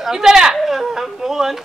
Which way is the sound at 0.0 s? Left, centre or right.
Centre.